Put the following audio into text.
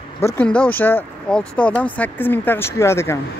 Bir kunda o'sha 6 ta odam 8000 ta g'isht quyadi ekan.